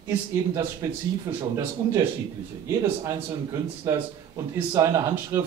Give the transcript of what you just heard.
Ist eben das Spezifische und das Unterschiedliche jedes einzelnen Künstlers und ist seine Handschrift.